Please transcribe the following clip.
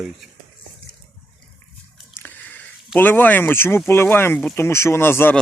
Поливаємо. Чому поливаємо? Бо тому що вона зараз.